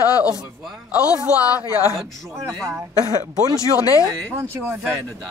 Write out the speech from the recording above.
Of, au revoir. Au revoir, ja. Bonne journée. Bonne journée. Bonne journée. Fijne dag.